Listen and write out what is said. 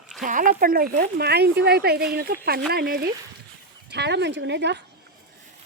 చాలా పండ్లు అయితే మా ఇంటి వైపు అయితే కనుక పండ్లు అనేది చాలా మంచిగా ఉన్నాయి.